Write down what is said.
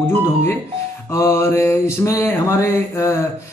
मौजूद होंगे। और इसमें हमारे।